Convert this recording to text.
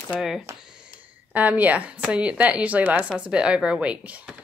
So yeah, so that usually lasts us a bit over a week.